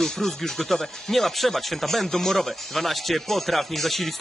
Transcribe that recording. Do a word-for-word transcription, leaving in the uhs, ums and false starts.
Rózgi już gotowe, nie ma przebacz, święta będą morowe. dwanaście potraw, niech zasili.